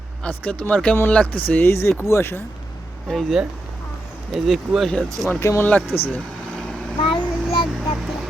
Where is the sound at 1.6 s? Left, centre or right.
Left.